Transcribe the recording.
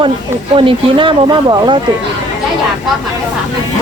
วันนี้ผีหน้าบ่มาบอกเราติ